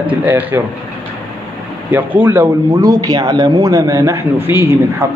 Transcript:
الآخرة. يقول: لو الملوك يعلمون ما نحن فيه من.